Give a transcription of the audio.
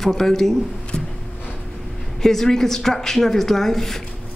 Foreboding, his reconstruction of his life.